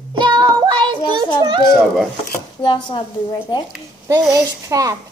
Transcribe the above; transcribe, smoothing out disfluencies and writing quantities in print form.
No, why is Boo trapped? We also have Boo right there. Boo is trapped.